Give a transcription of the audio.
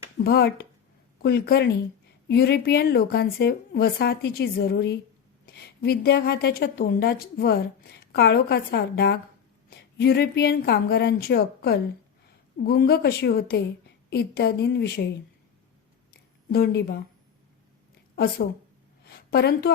भट, Kulkarni, European लोकांचे वसाहतीची जरुरी, विद्याखात्याच्या तोंडावर काळोखाचा डाग, युरोपियन कामगारांची अक्कल गुंग कशी होते इत्यादींविषयी. धोंडीबा: असो, परंतु.